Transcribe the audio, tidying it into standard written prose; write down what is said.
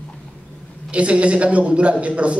Ese cambio cultural que es profundo.